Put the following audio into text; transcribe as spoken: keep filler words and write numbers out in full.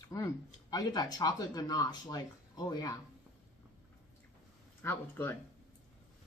Mm, I get that chocolate ganache, like, oh yeah. That was good.